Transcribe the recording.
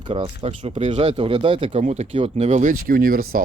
КрАЗ. Так що приїжджайте, оглядайте, кому такий от невеличкий універсал.